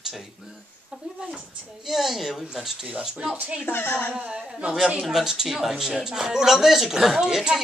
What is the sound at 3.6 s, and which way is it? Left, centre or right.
Speech, left.